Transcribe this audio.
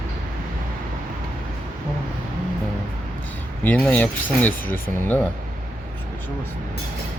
Yeniden yapışsın diye sürüyorsun bunu, değil mi? Açılmasın.